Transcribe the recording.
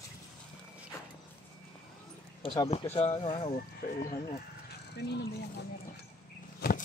Pasabit ka sa ano, oh, sa uluhan mo. Kanino ba yung camera?